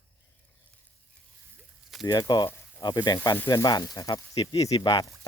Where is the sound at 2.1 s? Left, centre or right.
Left.